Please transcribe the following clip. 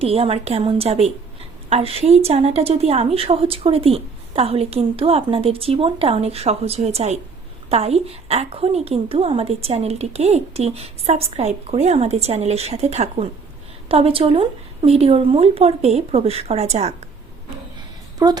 আমার কেমন যাবে। আর সেই জানাটা যদি আমি সহজ করে দিই, তাহলে কিন্তু আপনাদের জীবনটা অনেক সহজ হয়ে যায়। তাই এখনই কিন্তু আমাদের চ্যানেলটিকে একটি সাবস্ক্রাইব করে আমাদের চ্যানেলের সাথে থাকুন। তবে চলুন ভিডিওর মূল পর্বে প্রবেশ করা যাক। প্রথম।